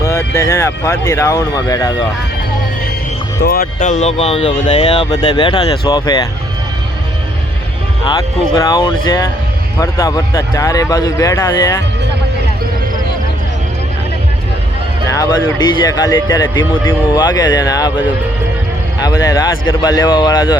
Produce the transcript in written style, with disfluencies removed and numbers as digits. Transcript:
બધા છે ને ફરતી રાઉન્ડમાં બેઠા છો. ટોટલ લોકો આમ જો બધા, એ બધા બેઠા છે સોફે. આખું ગ્રાઉન્ડ છે, ફરતા ફરતા ચારે બાજુ બેઠા છે. અને આ બાજુ ડીજે ખાલી અત્યારે ધીમું ધીમું વાગે છે. ને આ બધું આ બધા રાસ ગરબા લેવા વાળા જો.